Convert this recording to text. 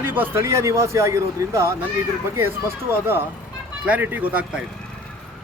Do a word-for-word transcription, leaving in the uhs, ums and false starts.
ಒಬ್ಬ ಸ್ಥಳೀಯ ನಿವಾಸಿ ಆಗಿರೋದ್ರಿಂದ ನನಗೆ ಇದ್ರ ಬಗ್ಗೆ ಸ್ಪಷ್ಟವಾದ ಕ್ಲಾರಿಟಿ ಗೊತ್ತಾಗ್ತಾ ಇದೆ.